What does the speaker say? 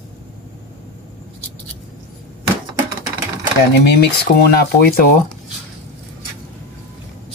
Yan, imimix ko muna po ito.